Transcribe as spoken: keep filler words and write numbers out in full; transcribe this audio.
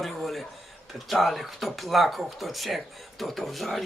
Питали, хто плакав, хто це, хто то взагалі.